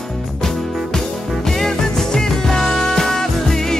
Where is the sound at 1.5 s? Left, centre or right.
Centre.